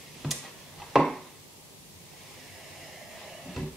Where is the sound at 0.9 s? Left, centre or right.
Centre.